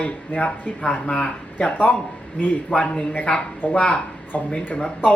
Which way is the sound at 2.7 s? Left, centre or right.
Left.